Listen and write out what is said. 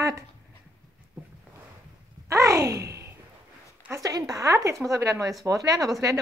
Ei. Hast du ein Bart? Jetzt muss er wieder ein neues Wort lernen, aber es lernt